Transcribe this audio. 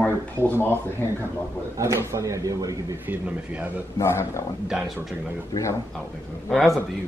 Mario pulls him off, the hand comes off with it. I have a funny idea what he could be feeding them if you have it. No, I haven't got one. Dinosaur chicken nuggets. Do we have them? I don't think so. Well, that's up to you.